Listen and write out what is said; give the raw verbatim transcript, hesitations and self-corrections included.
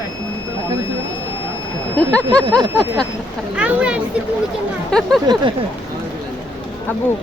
আমরা আসছি, তুমি কেন? আবু।